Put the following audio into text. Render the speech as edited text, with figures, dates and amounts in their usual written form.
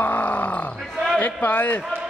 Eckball.